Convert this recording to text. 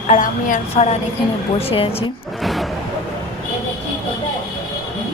আর আমি আর ফারহান এখানে বসে আছি।